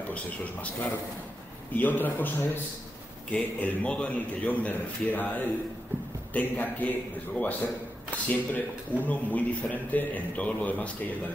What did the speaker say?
Pues eso es más claro. Y otra cosa es que el modo en el que yo me refiera a él tenga que, desde luego va a ser siempre uno muy diferente en todo lo demás que hay en la